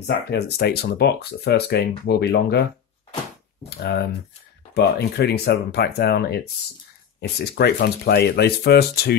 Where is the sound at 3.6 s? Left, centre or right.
Left.